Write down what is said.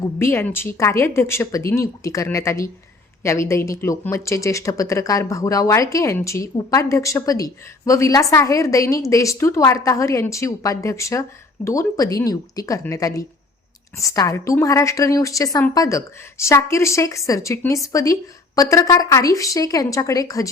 गुब्बी यांची कार्याध्यक्षपदी नियुक्ती करण्यात आली. यावेळी दैनिक लोकमतचे ज्येष्ठ पत्रकार भाऊराव वाळके यांची उपाध्यक्षपदी व विलास आहेर, दैनिक देशदूत वार्ताहर यांची उपाध्यक्ष दोनपदी नियुक्ती करण्यात आली. स्टार टू महाराष्ट्र न्यूजचे संपादक शाकीर शेख सरचिटणीसपदी, पत्रकार आरिफ शेख यांच्याकडे.